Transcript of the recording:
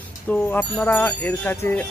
তো আপনারা এর কাছে